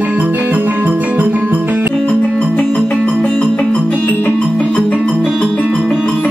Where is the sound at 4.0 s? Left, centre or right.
Left.